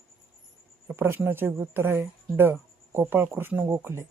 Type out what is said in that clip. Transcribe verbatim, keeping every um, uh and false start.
या प्रश्नाचे उत्तर आहे ड गोपाळकृष्ण गोखले.